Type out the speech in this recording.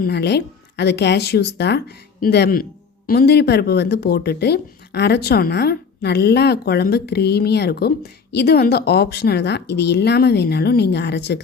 அது கேஷ்யூஸ் தான். இந்த முந்திரி பருப்பு வந்து போட்டுட்டு அரைச்சோன்னா நல்லா குழம்பு க்ரீமியாக இருக்கும். இது வந்து ஆப்ஷனல் தான். இது இல்லாமல் வேணாலும் நீங்கள் அரைச்சிக்கலாம்.